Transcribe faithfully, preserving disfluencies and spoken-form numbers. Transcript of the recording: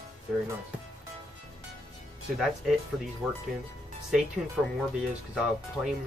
Very nice. So that's it for these work tunes. Stay tuned for more videos because I have plenty